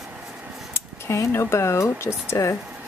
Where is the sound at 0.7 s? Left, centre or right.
Left.